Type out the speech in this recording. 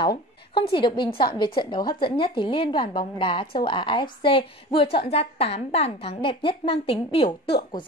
Không chỉ được bình chọn về trận đấu hấp dẫn nhất thì Liên đoàn bóng đá châu Á AFC vừa chọn ra 8 bàn thắng đẹp nhất mang tính biểu tượng của.